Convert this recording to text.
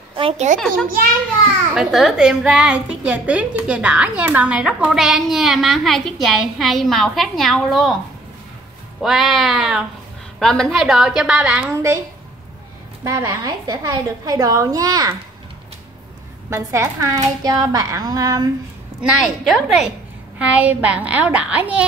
Bạn tử tìm ra rồi. Bạn tử tìm ra chiếc giày tím, chiếc giày đỏ nha. Bạn này rất modern nha, mang hai chiếc giày hai màu khác nhau luôn. Wow. Rồi mình thay đồ cho ba bạn đi. Ba bạn ấy sẽ được thay đồ nha. Mình sẽ thay cho bạn này trước đi. Thay bạn áo đỏ nha.